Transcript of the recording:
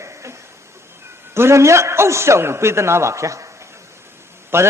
ပတ္တမြားဥစ္စာကို ပေးသနားပါဘုရား။ ပတ္တ